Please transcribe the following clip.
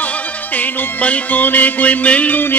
E nu balcone cu 'e mellune.